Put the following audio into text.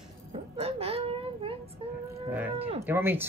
Right. Do you want me to